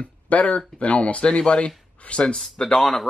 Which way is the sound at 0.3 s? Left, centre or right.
Left.